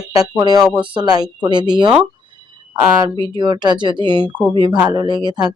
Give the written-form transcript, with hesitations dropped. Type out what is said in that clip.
একটা করে অবশ্য লাইক করে দিও। আর ভিডিওটা যদি খুবই ভালো লেগে থাকে।